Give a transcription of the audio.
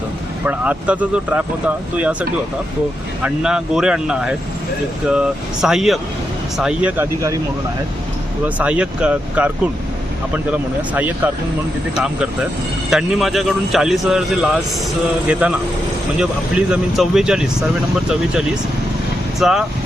पण आत्ताचा जो ट्रॅप होता तो यासाठी होता. तो अण्णा गोरे अण्णा आहेत, एक सहाय्यक अधिकारी म्हणून आहेत किंवा सहाय्यक कारकून आपण त्याला म्हणूया, सहाय्यक कारकून म्हणून तिथे काम करत आहेत. त्यांनी माझ्याकडून 40,000चे लाच घेताना, म्हणजे आपली जमीन 44, सर्वे नंबर 44चा.